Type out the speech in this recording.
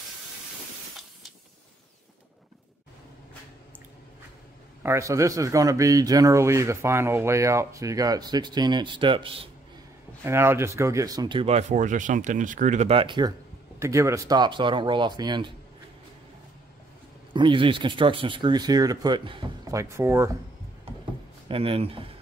All right, so this is going to be generally the final layout. So you got 16-inch steps, and I'll just go get some 2x4s or something and screw to the back here to give it a stop so I don't roll off the end. I'm gonna use these construction screws here to put like 4 and then